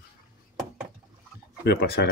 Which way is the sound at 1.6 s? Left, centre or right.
Left.